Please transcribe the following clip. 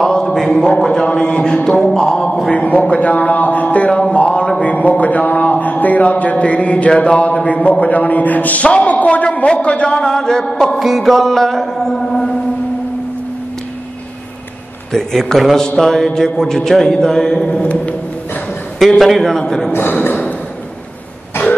भी मुक जानी, तू आप भी मुक जाना, तेरा माल भी मुक जाना, तेरी जायदाद भी मुक जानी, सब कुछ मुक जाना जे पक्की गल है। ते एक रस्ता है जे कुछ चाहिए है, ये तो नहीं रहना तेरे को।